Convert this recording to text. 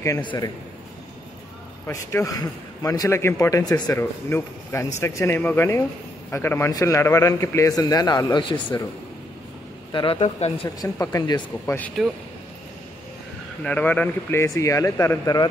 అయినా సరే ఫస్ట్ మనుషులకు ఇంపార్టెన్స్ ఇస్తారు. నువ్వు కన్స్ట్రక్షన్ ఏమో కానీ అక్కడ మనుషులు నడవడానికి ప్లేస్ ఉందా అని ఆలోచిస్తారు. తర్వాత కన్స్ట్రక్షన్ పక్కన చేసుకో. ఫస్ట్ నడవడానికి ప్లేస్ ఇవ్వాలి, తర్వాత.